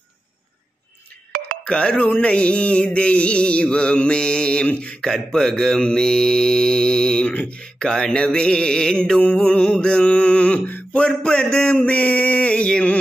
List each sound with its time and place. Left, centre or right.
1.6 s speech: left
2.1 s mantra: left
4.6 s speech: left
5.0 s mantra: centre
11.7 s male singing: left
12.6 s mantra: left